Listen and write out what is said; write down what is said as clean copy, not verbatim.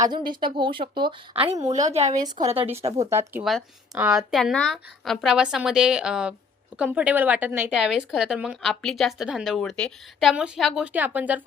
अजून डिस्टर्ब होऊ शकतो. आणि मुलं ज्यावेळेस खरं तर डिस्टर्ब होतात किंवा त्यांना प्रवासामध्ये कम्फर्टेबल वाटत नाही, त्यावेळेस खरं तर मग आपली जास्त धांदळ उडते. त्यामुळे ह्या गोष्टी आपण जर.